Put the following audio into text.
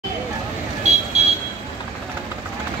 (no speech)